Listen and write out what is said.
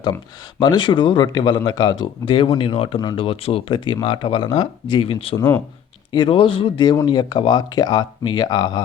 మనుషుడు రొట్టె వలన కాదు, దేవుని నోట నుండి వచ్చు ప్రతి మాట వలన జీవించును. ఈరోజు దేవుని యొక్క వాక్య ఆత్మీయ ఆహారం.